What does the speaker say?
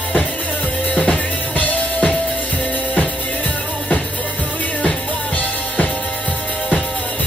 Hallelujah, we worship you for who you are.